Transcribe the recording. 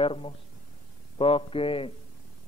Porque.